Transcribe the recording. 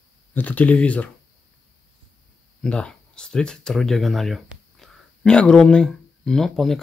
Это телевизор. Да, с 32 диагональю. Не огромный, но вполне.